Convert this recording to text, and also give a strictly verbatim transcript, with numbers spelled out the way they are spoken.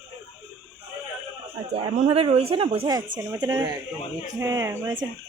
আচ্ছা, এমনভাবে রয়েছে না, বোঝা যাচ্ছে না, মনে হচ্ছে না। হ্যাঁ, মনে হচ্ছে।